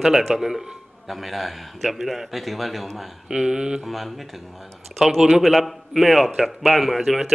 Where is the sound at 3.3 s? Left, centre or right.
Centre.